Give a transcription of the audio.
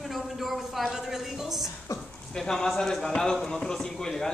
An open door with five other illegals? ¿Usted jamás ha resbalado con otros cinco ilegales?